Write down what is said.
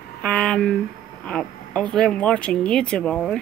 I was been watching YouTube all.